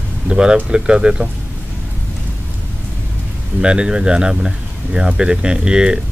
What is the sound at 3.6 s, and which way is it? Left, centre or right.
Speech, centre.